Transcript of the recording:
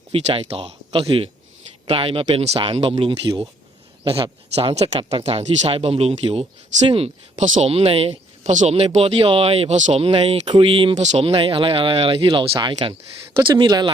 วิจัยต่อก็คือ กลายมาเป็นสารบำรุงผิว นะครับสารสกัดต่างๆ ที่ใช้บำรุงผิว ซึ่งผสมใน body oil ผสมในครีม ผสมในอะไรอะไรอะไรที่เราใช้กัน ก็จะมีหลาย